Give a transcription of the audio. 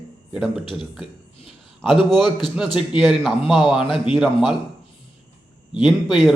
இடம்பெற்றிருக்கு. அதுபோக கிருஷ்ண செட்டியாரின் அம்மாவான வீரம்மாள் என் பெயர்.